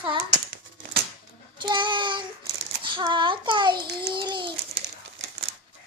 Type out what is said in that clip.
คะ แจนขาไก่อีลิก